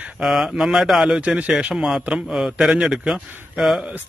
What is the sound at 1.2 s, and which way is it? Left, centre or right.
A man's voice, centre.